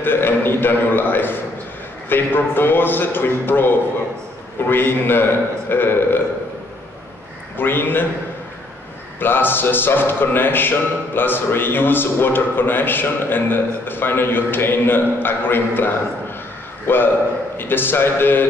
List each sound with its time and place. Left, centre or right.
0.0 s a sound: left
2.0 s speech: left
7.5 s speech: left
9.2 s a man's voice: left